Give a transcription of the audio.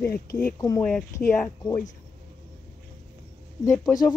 Ver aqui como é aqui a coisa. Depois eu